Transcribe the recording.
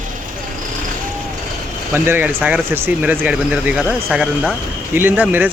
ಬಂದಿರೋ ಗಾಡಿ ಸಾಗರ ಸಿರ್ಸಿ ಮಿರಜ್ ಗಾಡಿ ಬಂದಿರೋದು ಈಗ ಅದು ಸಾಗರದಿಂದ. ಇಲ್ಲಿಂದ ಮಿರಜ್.